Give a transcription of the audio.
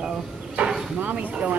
Mommy's going.